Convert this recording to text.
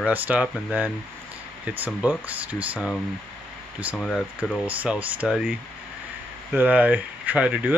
Rest up and then hit some books, do some of that good old self-study that I try to do.